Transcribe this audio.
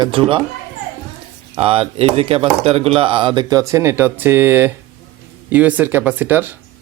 জোড়া। আর এই যে ক্যাপাসিটারগুলো দেখতে পাচ্ছেন, এটা হচ্ছে ইউএস এর ক্যাপাসিটার।